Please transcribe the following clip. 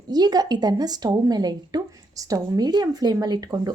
ಈಗ ಇದನ್ನು ಸ್ಟವ್ ಮೇಲೆ ಇಟ್ಟು ಸ್ಟವ್ ಮೀಡಿಯಮ್ ಫ್ಲೇಮಲ್ಲಿ ಇಟ್ಕೊಂಡು.